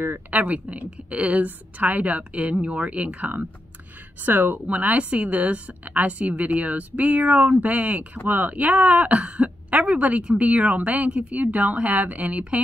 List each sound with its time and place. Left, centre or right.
0.3 s a woman's voice: right